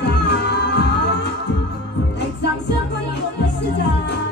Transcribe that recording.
来，掌声欢迎我们的市长。